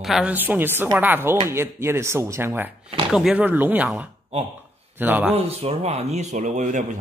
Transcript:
他要是送你4块大头，也得4、5千块，更别说是龙阳了。哦，知道吧？我说实话，你说的我有点不相。